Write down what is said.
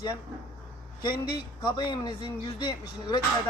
Kendi kaba yeminizin %70'ini üretmeden.